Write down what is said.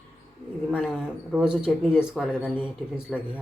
ఇది మనం రోజు చట్నీ చేసుకోవాలి కదండి టిఫిన్స్లోకి.